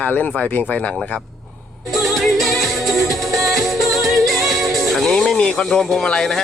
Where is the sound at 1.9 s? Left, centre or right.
Centre.